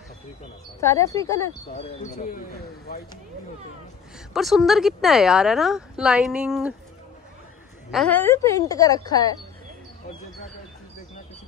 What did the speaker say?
सारे अफ्रीकन है, पर सुंदर कितना है यार, है ना? लाइनिंग ऐसा पेंट कर रखा है।